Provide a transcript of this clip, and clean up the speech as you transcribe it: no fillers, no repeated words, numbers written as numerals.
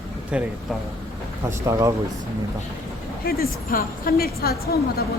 호텔에 있다가 다시 나가고 있습니다. 헤드 스파 3일차 처음 받아보는.